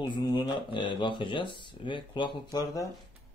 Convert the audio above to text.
Uzunluğuna bakacağız ve kulaklıklarda.